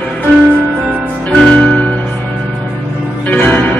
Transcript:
(no speech)